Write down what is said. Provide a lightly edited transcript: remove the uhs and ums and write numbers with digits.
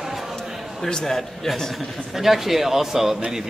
There's that, yes. And actually, also, many of